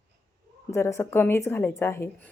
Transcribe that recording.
जरासं कमीच घालायचं आहे.